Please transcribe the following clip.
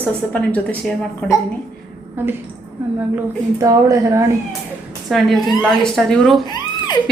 ಸ್ವಲ್ಪ ಸ್ವಲ್ಪ ನಿಮ್ಮ ಜೊತೆ ಶೇರ್ ಮಾಡ್ಕೊಂಡಿದ್ದೀನಿ. ಅಲ್ಲಿ ನನ್ನ ಮಗಳು ನಿಂತಾವಳೆ ರಾಣಿ. ಸೊ ಆ್ಯಂಡ್ ಇವತ್ತಿನ ವ್ಲಾಗ್ ಇಷ್ಟ ಇವರು.